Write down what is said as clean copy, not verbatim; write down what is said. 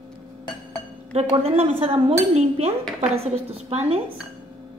Recuerden la mesada muy limpia para hacer estos panes.